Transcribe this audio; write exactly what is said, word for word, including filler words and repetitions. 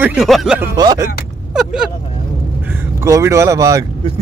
वाला भाग, कोविड वाला भाग।